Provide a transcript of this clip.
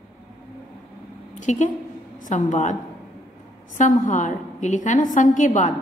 ठीक है, संवाद। संहार, ये लिखा है ना, सम के बाद।